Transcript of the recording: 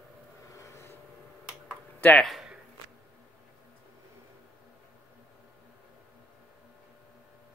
There.